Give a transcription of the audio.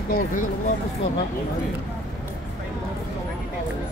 Gobolkayga labadaa bas baa raaca.